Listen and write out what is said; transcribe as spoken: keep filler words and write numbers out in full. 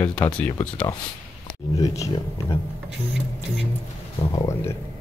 该是他自己也不知道。饮水机啊，你看，蛮好玩的。